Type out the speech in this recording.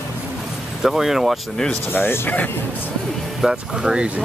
Definitely gonna watch the news tonight. That's crazy.